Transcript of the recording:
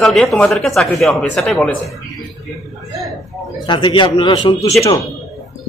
দিয়ে তোমাদেরকে চাকরি দেওয়া হবে, সেটাই বলেছে। তাতে কি আপনারা সন্তুষ্ট?